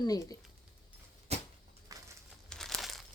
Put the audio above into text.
ఇది.